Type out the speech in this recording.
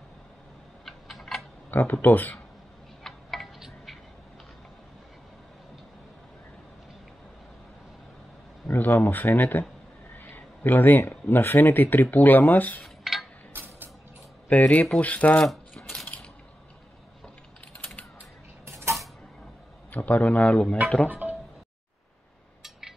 Κάπου τόσο. Εδώ άμα φαίνεται. Δηλαδή να φαίνεται η τρυπούλα μας περίπου στα... Θα πάρω ένα άλλο μέτρο.